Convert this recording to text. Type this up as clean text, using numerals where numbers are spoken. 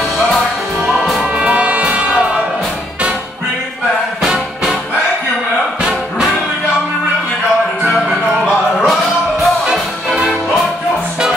But I can blow the water. Be back. Thank you, man. You really got me, really got me, tell me no lie. Right on the roller coaster.